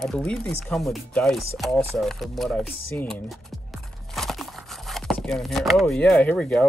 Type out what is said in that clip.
I believe these come with dice also from what I've seen. Let's get them here. Oh yeah, here we go.